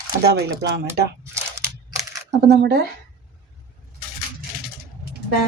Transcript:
അത് അവൈലബിൾ ആണ് കേട്ടോ. അപ്പോൾ നമ്മുടെ